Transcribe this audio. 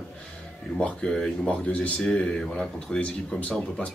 Il nous marque deux essais et voilà, contre des équipes comme ça, on ne peut pas se